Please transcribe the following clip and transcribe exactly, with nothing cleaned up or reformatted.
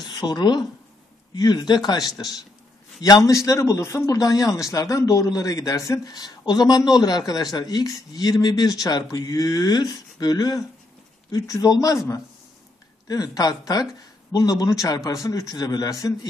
Soru yüzde kaçtır? Yanlışları bulursun. Buradan yanlışlardan doğrulara gidersin. O zaman ne olur arkadaşlar? X yirmi bir çarpı yüz bölü üç yüz olmaz mı? Değil mi? Tak tak. Bununla bunu çarparsın. üç yüze bölersin.